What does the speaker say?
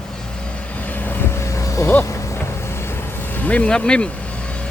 โอ้โห มิมครับมิม